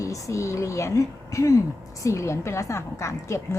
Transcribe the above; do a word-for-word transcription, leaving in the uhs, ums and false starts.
สี่เหรียญ สี่เหรียญเป็นลักษณะของการเก็บเงิน